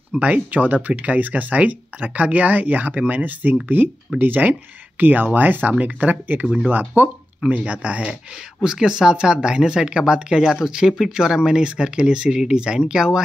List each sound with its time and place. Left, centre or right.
0.2 s speech: right
8.6 s speech: centre